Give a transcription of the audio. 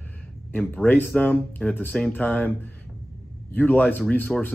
Embrace them, and at the same time, utilize the resources.